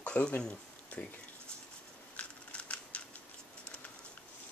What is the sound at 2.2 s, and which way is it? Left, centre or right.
Scissors, left.